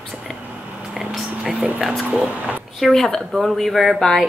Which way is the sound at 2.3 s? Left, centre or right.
Right.